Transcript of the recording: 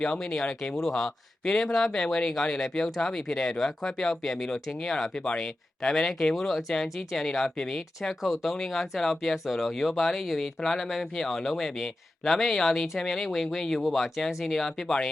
ပြောင်းပေးနေရတဲ့ဂိမ်းမှုတို့ဟာပြည်တွင်းဖလားပြိုင်ပွဲတွေကနေလည်းပြုတ်ထားပြီဖြစ်တဲ့အတွက်ခွက်ပြောက်ပြန်ပြီးလို့ထင်ခဲ့ရတာဖြစ်ပါတယ်။ဒါပေမဲ့လည်းဂိမ်းမှုတို့အကြံကြီးကြံနေတာဖြစ်ပြီးတစ်ချက်ခုတ်3 4 5ချက်လောက်ပြက်ဆိုတော့ယူရိုပါလိယူပြီးဖလားလက်မှတ်မဖြစ်အောင်လုံးမဲ့ပြင်လာမယ့်ရာသီချန်ပီယံလိဝင်ခွင့်ယူဖို့ပါကြံစည်နေတာဖြစ်ပါတယ်။